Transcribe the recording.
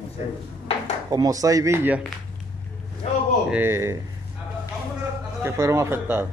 Como 6 villas que fueron afectadas.